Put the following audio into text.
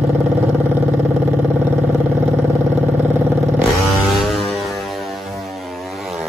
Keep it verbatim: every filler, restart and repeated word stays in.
(no speech)